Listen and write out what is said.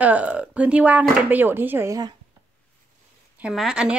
พื้นที่ว่างให้เป็นประโยชน์เฉยๆค่ะ เห็นไหมอันนี้